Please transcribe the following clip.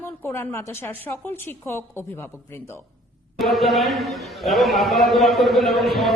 কোরআন মাদ্রাসার সকল শিক্ষক অভিভাবকবৃন্দ। জানাই এবং আপনারা দোয়া করবেন এবং।